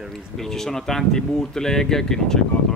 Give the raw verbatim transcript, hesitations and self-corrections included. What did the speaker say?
Quindi ci sono tanti bootleg che non c'è il controllo.